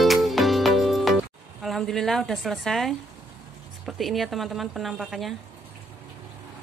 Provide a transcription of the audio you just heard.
Alhamdulillah udah selesai. Seperti ini ya teman-teman penampakannya.